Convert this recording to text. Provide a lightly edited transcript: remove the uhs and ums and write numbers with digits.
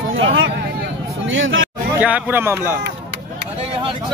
सुनिए, क्या है पूरा मामला?